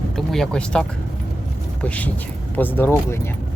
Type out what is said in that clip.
Тому якось так, пишіть поздоровлення.